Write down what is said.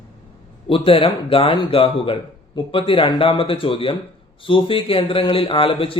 ഉത്തരം ഖാൻഗാഹുകൾ. 32-ാമത്തെ ചോദ്യം, സൂഫി കേന്ദ്രങ്ങളിൽ ആലപിച്ചു.